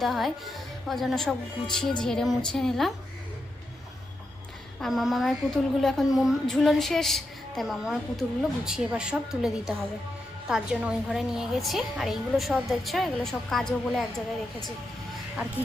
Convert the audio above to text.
হয়, ওই জন্য সব গুছিয়ে ঝেড়ে মুছে নিলাম। আর মামামায়ের পুতুলগুলো এখন ঝুলন শেষ, তাই মামামায়ের পুতুলগুলো গুছিয়ে এবার সব তুলে দিতে হবে, তার জন্য ওই ঘরে নিয়ে গেছি। আর এইগুলো সব দেখছো, এগুলো সব কাজও বলে এক জায়গায় রেখেছি। আর কি।